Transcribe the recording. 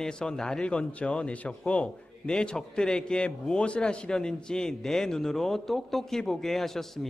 나를 건져 내셨고 내 적들에게 무엇을 하시려는지 내 눈으로 똑똑히 보게 하셨습니다.